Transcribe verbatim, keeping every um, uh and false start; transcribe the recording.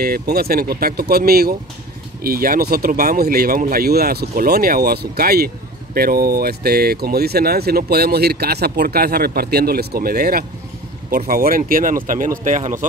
Eh, pónganse en contacto conmigo y ya nosotros vamos y le llevamos la ayuda a su colonia o a su calle. Pero, este, como dice Nancy, no podemos ir casa por casa repartiéndoles comedera. Por favor, entiéndanos también ustedes a nosotros.